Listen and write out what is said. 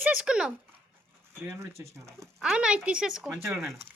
తీసేసుకున్నాం. 300 ఇచ్చేసినారు. అవునా, ఇది తీసేసుకో. మంచిగా నేను.